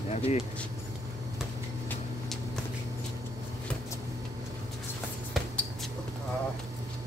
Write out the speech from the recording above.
Jadi.